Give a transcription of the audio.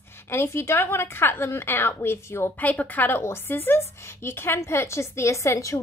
And if you don't want to cut them out with your paper cutter or scissors, you can purchase the Essential